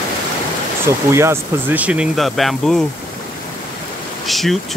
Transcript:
So Kuya's positioning the bamboo shoot.